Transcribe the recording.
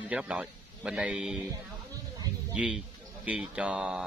Châu Đốc đội. Bên đây Duy ghi cho.